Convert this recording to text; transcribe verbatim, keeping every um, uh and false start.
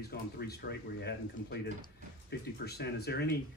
He's gone three straight where he hadn't completed fifty percent. Is there any